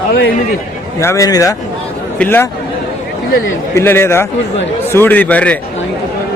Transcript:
58. 58? పిల్ల? పిల్ల లేదా? సూడిది బర్రె.